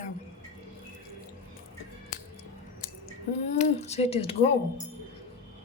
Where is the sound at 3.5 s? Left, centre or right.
Left.